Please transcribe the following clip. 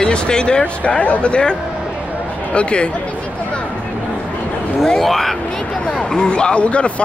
Can you stay there, Sky, over there? Okay. Wow. Mickey Mouse. We're gonna find.